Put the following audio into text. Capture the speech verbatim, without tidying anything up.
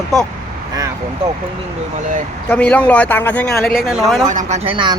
นตก อ่าฝนตกเพิ่งวิ่งลุยมาเลย ก็มีร่องรอยตามการใช้งานเล็กๆน้อยๆเนาะ มีร่องรอยตามการใช้งาน